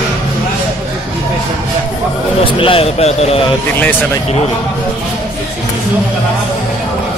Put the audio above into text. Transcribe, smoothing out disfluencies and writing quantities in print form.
Αυτός μιλάει εδώ πέρα τώρα, τι λέει σε ένα κυριούλη.